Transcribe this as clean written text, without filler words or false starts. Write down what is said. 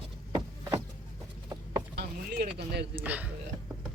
முள்ளி கிடக்கு வந்தால் எடுத்து.